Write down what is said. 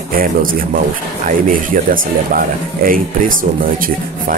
É, meus irmãos, a energia dessa Lebara é impressionante.